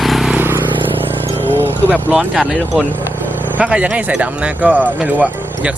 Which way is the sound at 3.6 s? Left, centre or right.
Centre.